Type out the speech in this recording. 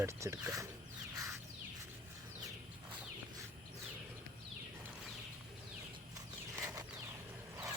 അടിച്ചെടുക്കാം.